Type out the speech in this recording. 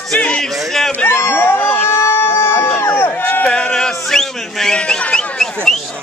Steve Salmon down at the launch. Badass salmon, man.